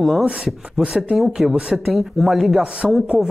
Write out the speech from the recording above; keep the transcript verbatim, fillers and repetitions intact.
Lance, você tem o quê? Você tem uma ligação covalente.